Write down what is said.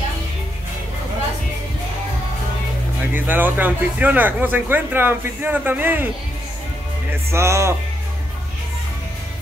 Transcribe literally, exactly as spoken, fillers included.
Aquí está la otra anfitriona. ¿Cómo se encuentra, anfitriona también? Eso.